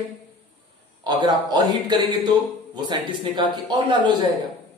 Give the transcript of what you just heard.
अगर आप और हीट करेंगे तो वो साइंटिस्ट ने कहा कि और लाल हो जाएगा।